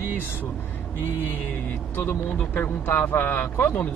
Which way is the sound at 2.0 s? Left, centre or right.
Left.